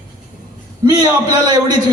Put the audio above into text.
मी आपल्याला एवढीच.